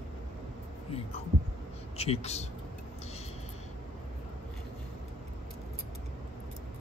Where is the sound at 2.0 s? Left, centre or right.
Centre.